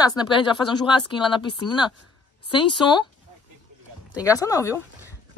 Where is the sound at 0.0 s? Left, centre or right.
Centre.